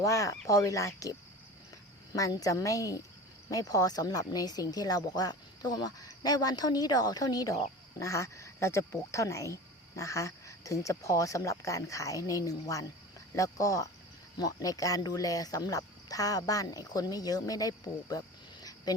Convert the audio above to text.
ว่าพอเวลาเก็บ มันจะไม่พอสำหรับในสิ่งที่เราบอกว่าทุกคนว่าได้วันเท่านี้ดอกเท่านี้ดอกนะคะ เราจะปลูกเท่าไหนนะคะ ถึงจะพอสำหรับการขายใน1วัน แล้วก็เหมาะในการดูแลสำหรับถ้าบ้านไหนคนไม่เยอะไม่ได้ปลูกแบบ เป็น